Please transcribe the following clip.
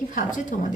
কি ভাবছে তোমাদের?